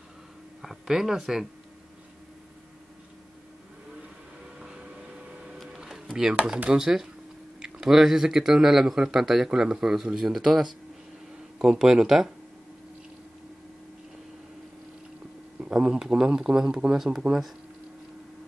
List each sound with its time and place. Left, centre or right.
0.6 s speech: centre
4.6 s train: centre
5.8 s a sound: centre
6.7 s speech: centre
15.6 s speech: right; by 17.2 s centre